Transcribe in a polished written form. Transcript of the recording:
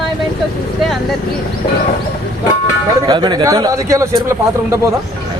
ఎంప్లాయ్మెంట్లో చూస్తే అందరికీ. రాజకీయాల్లో షర్మిల పాత్ర ఉండబోదా?